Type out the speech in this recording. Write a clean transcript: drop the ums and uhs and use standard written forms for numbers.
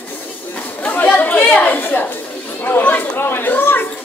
Я двигайся!